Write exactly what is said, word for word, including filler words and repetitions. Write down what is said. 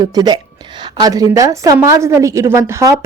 ಆದ್ದರಿಂದ ಸಮಾಜದಲ್ಲಿ ಇರುವಂತಹ.